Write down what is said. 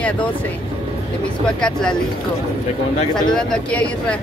12 de Mixcoac, Atlalilco. Saludando aquí a Isra.